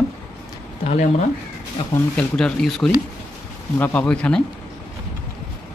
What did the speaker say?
তাহলে আমরা এখন ক্যালকুলেটর ইউজ করি, আমরা পাবো এখানে।